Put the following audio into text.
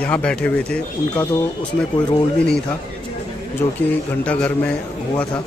यहाँ बैठे हुए थे, उनका तो उसमें कोई रोल भी नहीं था जो कि घंटाघर में हुआ था।